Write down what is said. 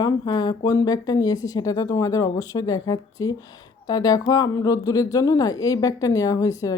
হ্যাঁ, কোন ব্যাগটা নিয়েছি সেটা তো তোমাদের অবশ্যই দেখাচ্ছি। তা দেখো, রোদ্দুরের জন্য না এই ব্যাগটা নেওয়া হয়েছে।